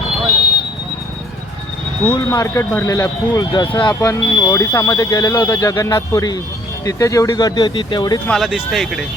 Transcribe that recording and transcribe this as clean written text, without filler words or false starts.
फुल market भरलेलं आहे फुल. जसं आपण ओडिसामध्ये गेलेलो होतो जगन्नाथपुरी, तिथे जेवढी गर्दी होती तेवढीच मला दिसते इकडे.